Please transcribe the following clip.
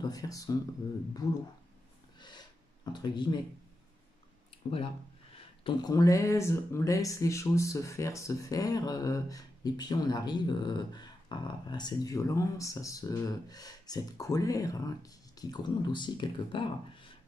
Doit faire son boulot, entre guillemets. Voilà. Donc on laisse les choses se faire, et puis on arrive à cette violence, à cette colère, hein, qui gronde aussi quelque part.